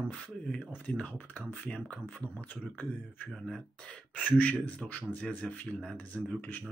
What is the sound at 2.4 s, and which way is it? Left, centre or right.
Speech, left.